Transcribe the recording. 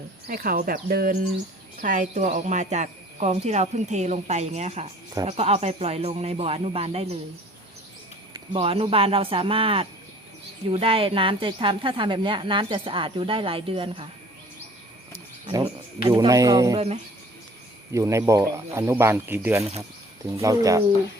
ให้เขาแบบเดินคลายตัวออกมาจากกองที่เราเพิ่งเทลงไปอย่างเงี้ยค่ะ ครับ แล้วก็เอาไปปล่อยลงในบ่ออนุบาลได้เลย บ่ออนุบาลเราสามารถอยู่ได้น้ำจะทำถ้าทำแบบเนี้ยน้ำจะสะอาดอยู่ได้หลายเดือนค่ะ แล้วอยู่ใน อันนี้ต้องกรองด้วยไหม อยู่ในบ่ออนุบาลกี่เดือนครับ ถึงเราจะ อยู่